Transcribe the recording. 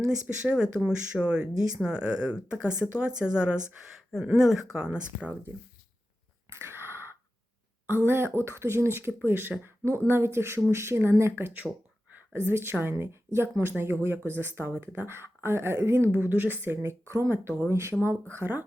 Не спішили, тому що дійсно така ситуація зараз нелегка насправді. Але от хто жіночки пише, ну навіть якщо мужчина не качок, звичайний, як можна його якось заставити? Да? А він був дуже сильний. Кроме того, він ще мав характер.